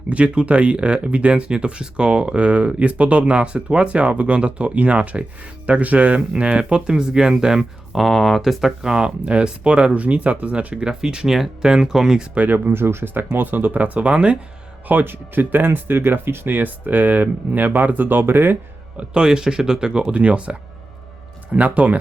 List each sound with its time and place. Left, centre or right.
0.1 s speech: right
7.6 s speech: centre
8.4 s speech: centre; by 10.8 s right
10.8 s speech: centre
12.3 s speech: right
14.8 s speech: right
18.9 s speech: centre